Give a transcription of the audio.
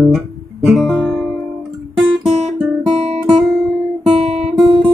(no speech)